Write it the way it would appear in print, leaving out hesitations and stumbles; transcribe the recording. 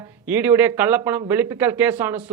ഇഡിയുടെ കള്ളപ്പണം വെളുപ്പിക്കൽ കേസാണ്.